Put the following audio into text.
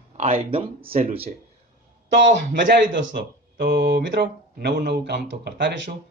આ એકદમ સહેલું છે. તો મજા આવી દોસ્તો. તો મિત્રો, નવું નવું કામ તો કરતા રહેશું.